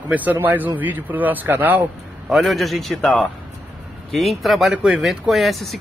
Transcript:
Começando mais um vídeo pro nosso canal. Olha onde a gente tá, ó. Quem trabalha com evento conhece esse